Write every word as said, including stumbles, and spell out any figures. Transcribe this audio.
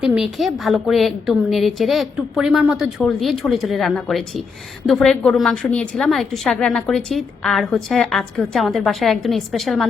মেখে ভালো করে একদম নেড়ে চেড়ে একটু পরিমাণ মতো ঝোল দিয়ে ঝোলে ঝোলে রান্না করেছি। দুপুরে গরু মাংস নিয়েছিলাম আর একটু শাক রান্না করেছি। আর হচ্ছে আজকে হচ্ছে আমাদের বাসায় একজন স্পেশাল মানুষ।